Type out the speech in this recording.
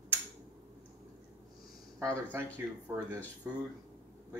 Father, thank you for this food.